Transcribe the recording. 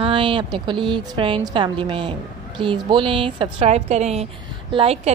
आएँ, अपने colleagues, friends, family में प्लीज़ बोलें, सब्सक्राइब करें, लाइक करें।